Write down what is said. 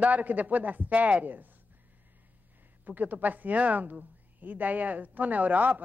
Adoro que depois das férias, porque eu estou passeando, e daí eu estou na Europa.